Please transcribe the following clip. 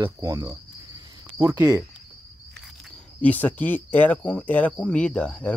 Ela come, ó. Por quê? Isso aqui era comida, era.